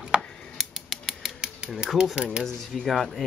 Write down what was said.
And the cool thing is if you got